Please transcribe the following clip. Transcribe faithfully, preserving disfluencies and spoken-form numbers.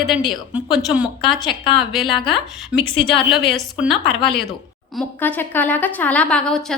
లేదండి, కొంచెం ముక్క చెక్క అవ్వేలాగా మిక్సీ జార్లో వేసుకున్నా పర్వాలేదు. ముక్క చెక్కలాగా చాలా బాగా వచ్చేస్తుంది.